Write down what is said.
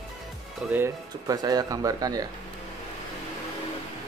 Oke, coba saya gambarkan ya.